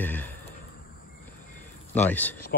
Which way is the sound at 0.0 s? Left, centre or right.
Centre.